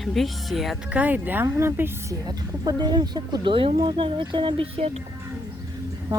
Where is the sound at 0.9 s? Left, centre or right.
Right.